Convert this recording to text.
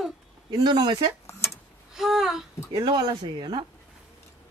इन दोनों में से? हाँ। येलो वाला सही है ना?